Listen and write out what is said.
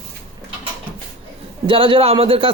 যারা যারা আমাদের কাছ